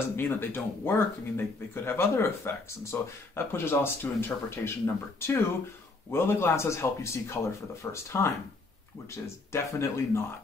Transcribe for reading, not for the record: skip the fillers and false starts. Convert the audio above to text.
Doesn't mean that they don't work. I mean, they could have other effects. And so that pushes us to interpretation number two. Will the glasses help you see color for the first time? Which is definitely not.